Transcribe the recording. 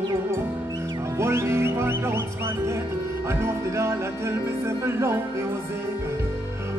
I won't leave a doubts man get. I know the dollar tell me say me love music.